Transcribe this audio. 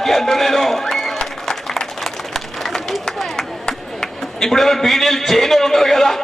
అంటూ నేను ఇప్పుడు బీడీలు చేయని ఉంటారు కదా.